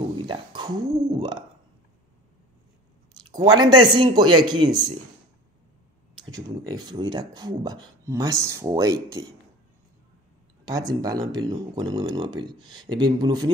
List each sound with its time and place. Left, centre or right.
0.2 s a sound: centre
3.3 s speech: centre
6.3 s speech: centre
10.6 s speech: centre